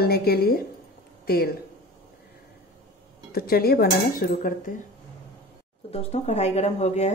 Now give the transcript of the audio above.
तलने के लिए तेल। तो चलिए बनाना शुरू करते हैं। तो दोस्तों कढ़ाई गरम हो गया है।